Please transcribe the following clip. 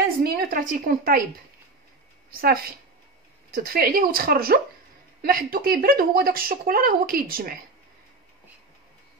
15 minutes راه تيكون طايب صافي، تطفي عليه وتخرجوا، ما حدو كيبرد هو داك الشوكولا راه هو كيتجمع.